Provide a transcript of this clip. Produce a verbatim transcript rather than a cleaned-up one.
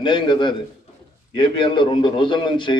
అన్యాయం కదా అది. ఏబిఎన్లో రెండు రోజుల నుంచి.